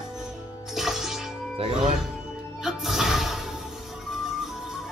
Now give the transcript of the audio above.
Is that gonna work?